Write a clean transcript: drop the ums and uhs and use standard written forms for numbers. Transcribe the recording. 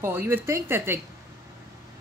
You would think that they